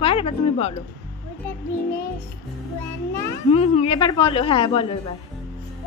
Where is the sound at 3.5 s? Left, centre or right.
Left.